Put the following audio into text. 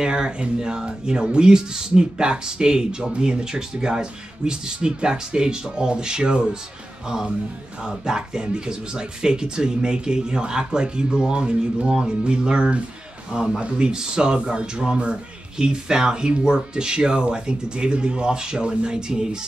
There, and you know, we used to sneak backstage, me and the Trixter guys, we used to sneak backstage to all the shows back then, because it was like fake it till you make it, you know, act like you belong and you belong. And we learned, I believe Sug, our drummer, he worked a show, I think the David Lee Roth show in 1986.